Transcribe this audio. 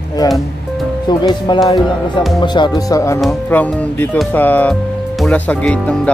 Ayan. So guys, malayo lang kasi ako masyado sa ano, from dito sa mula sa gate ng